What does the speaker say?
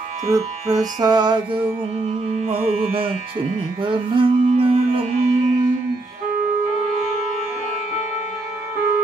തൃപ്രസാദവും മൗന ചുംബനങ്ങളും.